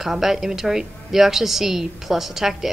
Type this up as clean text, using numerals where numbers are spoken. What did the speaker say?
Combat inventory, you'll actually see plus attack damage.